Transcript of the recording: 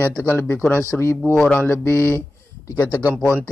Menyatakan lebih kurang 1,000 orang lebih dikatakan.